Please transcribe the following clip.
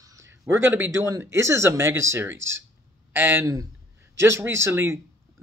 We're going to be doing, this is a mega series. And just recently,